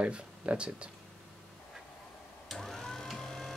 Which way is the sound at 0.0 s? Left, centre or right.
Right.